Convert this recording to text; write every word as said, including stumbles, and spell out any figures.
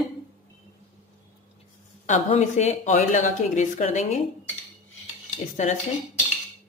अब हम इसे ऑयल लगा के ग्रीस कर देंगे इस तरह से।